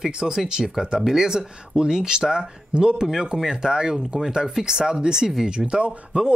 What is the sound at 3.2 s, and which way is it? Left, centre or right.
Speech, centre.